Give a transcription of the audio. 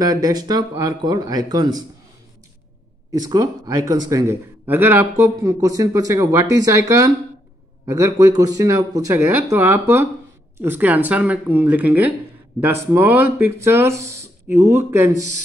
The desktop are called icons, इसको icons कहेंगे। अगर आपको क्वेश्चन पूछेगा what is icon, अगर कोई क्वेश्चन आप पूछा गया तो आप उसके आंसर में लिखेंगे the small pictures you can.